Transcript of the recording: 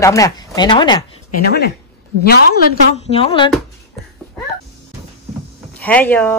Động nè, mẹ nói nè, mẹ nói nè. Nhón lên con, nhón lên. Hello.